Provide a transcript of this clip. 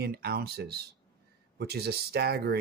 Ounces, which is a staggering.